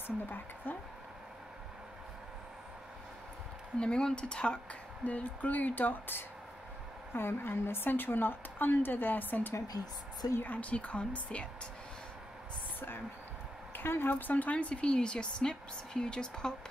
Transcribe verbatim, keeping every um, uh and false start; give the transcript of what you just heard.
On the back of that. And then we want to tuck the glue dot um, and the central knot under the sentiment piece so you actually can't see it. So can help sometimes if you use your snips, if you just pop.